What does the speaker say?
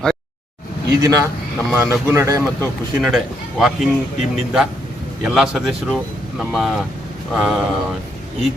ಈ ದಿನ ನಮ್ಮ ನಗು ನಡೆ ಮತ್ತು ಖುಷಿ ನಡೆ ವಾಕಿಂಗ್ ಟೀಮ್ನಿಂದ ಎಲ್ಲ ಸದಸ್ಯರು ನಮ್ಮ ಈ.